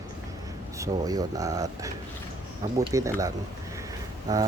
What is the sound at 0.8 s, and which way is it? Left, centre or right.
Speech, centre.